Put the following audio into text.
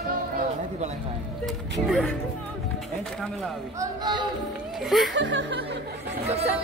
Happy Valentine. And Camila.